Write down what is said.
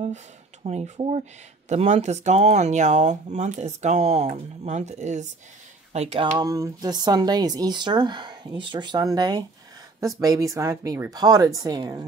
24. The month is gone, y'all. The month is gone. Month is like, this Sunday is Easter. Easter Sunday. This baby's gonna have to be repotted soon.